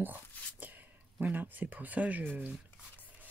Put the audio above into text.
Voilà, c'est pour ça je...